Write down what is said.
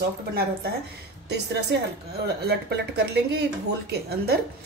Soft बना रहता है। तो इस तरह से हल्का अलट पलट कर लेंगे घोल के अंदर।